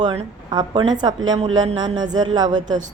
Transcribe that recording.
आपणच आपल्या मुलांना नजर लावत असतो.